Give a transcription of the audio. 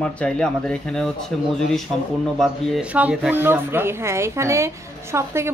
চাইলে আমাদের এখানে হচ্ছে মজুরি সম্পূর্ণ বাদ দিয়ে সম্পূর্ণ ফ্রি। হ্যাঁ, এখানে সব থেকে।